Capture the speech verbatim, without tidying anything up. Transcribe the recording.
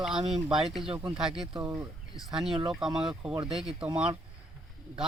আমি বাড়িতে যখন থাকি তো স্থানীয় লোক আমাকে খবর দেয় কি তোমার।